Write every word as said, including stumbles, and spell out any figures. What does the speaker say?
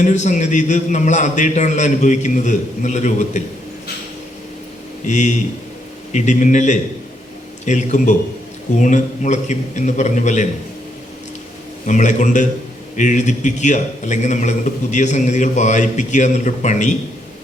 ഒരു സംഗതി ഇത് നമ്മൾ ആദ്യമായിട്ടാണല്ലോ അനുഭവിക്കുന്നത് എന്നുള്ള രൂപത്തിൽ ഈ ഇടിമിന്നൽ ഏൽക്കുമ്പോൾ കൂണ് മുളയ്ക്കും എന്ന് പറഞ്ഞ പോലെയാണ്. നമ്മളെ കൊണ്ട് എഴുതിപ്പിക്കുക അല്ലെങ്കിൽ നമ്മളെ കൊണ്ട് പുതിയ സംഗതികൾ വായിപ്പിക്കുക എന്നുള്ളൊരു പണി.